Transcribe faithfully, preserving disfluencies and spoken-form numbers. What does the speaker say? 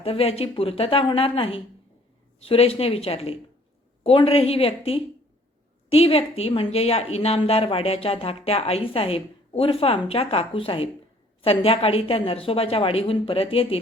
कर्तव्याची पूर्तता होणार नाही. सुरेशने विचारले, कोण रे ही व्यक्ती? ती व्यक्ती म्हणजे या इनामदार वाड्याच्या धाकट्या आईसाहेब उर्फ आमच्या काकूसाहेब. संध्याकाळी त्या नरसोबाच्या वाडीहून परत येतील.